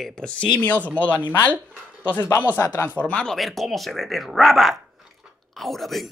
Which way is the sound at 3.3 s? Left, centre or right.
Centre.